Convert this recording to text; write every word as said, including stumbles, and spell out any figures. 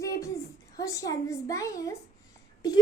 Hepiniz hoş geldiniz. Ben Yağız.